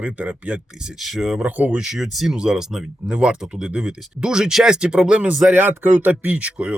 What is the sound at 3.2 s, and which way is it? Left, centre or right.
Speech, centre.